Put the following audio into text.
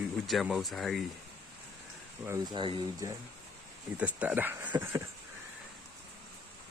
Hujan baru sehari. Baru sehari hujan. Kita start dah.